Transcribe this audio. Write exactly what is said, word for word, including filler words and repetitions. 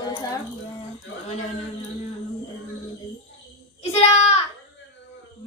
ഈശ്വരാ.